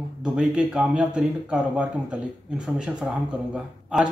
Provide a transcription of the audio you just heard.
Dubai के कामयाब तरीन कारोबार के मुतालिक इंफॉर्मेशन फराहम करूँगा। आज।